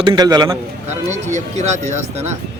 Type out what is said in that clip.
खाली झाला ना? कारण यांची एकटी राहते जास्त ना.